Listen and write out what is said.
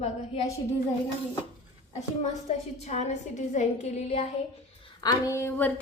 बघा, ही अशी डिझाईन आहे, अशी मस्त अशी छान अशी डिझाईन केलेली आहे आणि वरती.